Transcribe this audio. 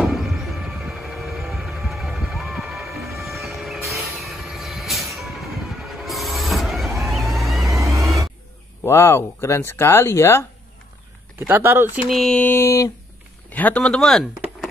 Wow, keren sekali ya. Kita taruh sini. Lihat teman-teman.